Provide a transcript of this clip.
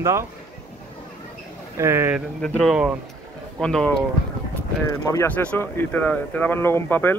Dentro, cuando movías eso y te daban luego un papel.